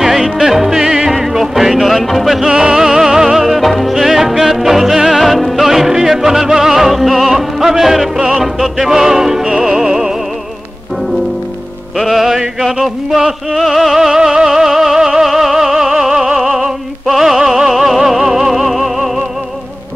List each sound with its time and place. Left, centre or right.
0.0 s music: centre
2.4 s music: right
3.4 s music: centre
12.0 s music: centre
13.9 s music: centre
15.2 s music: centre
16.5 s opera: centre